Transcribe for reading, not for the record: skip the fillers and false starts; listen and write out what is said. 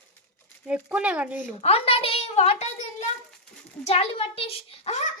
ఎక్కువనే కదా నీళ్ళు. అవును డాడీ, వాటర్ దీనిలో జాలి పట్టి. ఆహా.